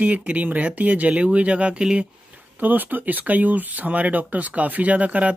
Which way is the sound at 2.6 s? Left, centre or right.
Right.